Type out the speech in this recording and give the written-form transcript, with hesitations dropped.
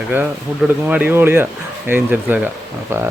ഒക്കെ ഫുഡ് എടുക്കുമ്പോൾ അടിപൊളിയാണ് ഏഞ്ചൽസൊക്കെ. അപ്പോൾ.